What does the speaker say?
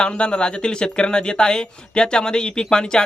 अनुदान राज्यातील शेतकऱ्यांना देत आहे. त्याच्यामध्ये ई पीक पाणीच्या.